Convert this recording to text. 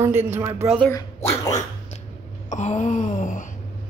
Turned into my brother. Oh.